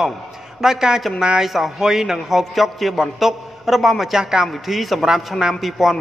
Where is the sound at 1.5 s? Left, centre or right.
Centre.